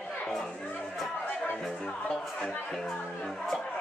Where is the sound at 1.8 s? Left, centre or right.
Centre.